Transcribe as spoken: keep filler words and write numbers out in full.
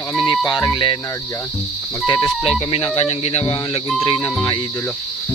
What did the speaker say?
Kami ni parang Leonard yan. Magte-test fly kami ng kanyang ginawang Lagundrina, mga idolo.